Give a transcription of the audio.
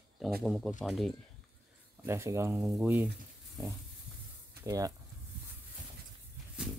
Yang mukul-mukul padi. Ada yang sedang nungguin ya. Kayak.